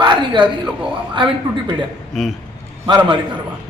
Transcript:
બહાર નીકળ્યા, એ લોકો આવીને તૂટી પડ્યા મારામારી કરવા.